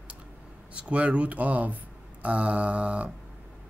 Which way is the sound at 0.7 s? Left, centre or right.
Right.